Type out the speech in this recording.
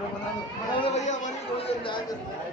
भैया हमारी थोड़ी देर।